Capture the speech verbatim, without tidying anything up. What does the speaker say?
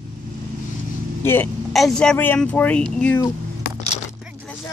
Yeah, as every M four, you pick this up.